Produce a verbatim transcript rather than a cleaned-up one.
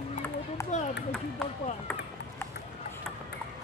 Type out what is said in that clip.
Вот туда хочу попасть.